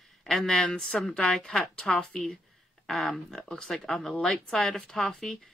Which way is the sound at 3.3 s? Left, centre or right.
Centre.